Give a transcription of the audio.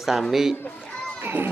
សាមិ។